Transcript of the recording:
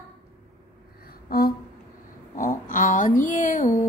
아니에요.